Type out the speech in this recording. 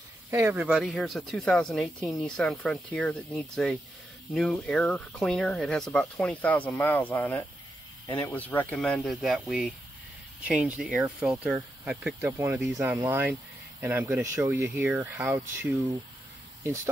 Hey everybody, here's a 2018 Nissan Frontier that needs a new air cleaner. It has about 20,000 miles on it, and it was recommended that we change the air filter. I picked up one of these online, and I'm going to show you here how to install.